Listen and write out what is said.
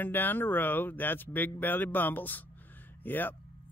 Down the road, that's Big Belly Bumbles. Yep.